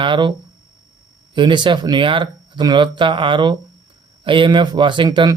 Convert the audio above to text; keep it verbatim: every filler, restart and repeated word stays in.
ಆರು, UNICEF New York ಹತ್ತೊಂಬತ್ತು ನಲವತ್ತ ಆರು, I M F Washington.